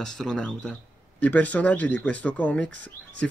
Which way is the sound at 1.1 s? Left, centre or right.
Left.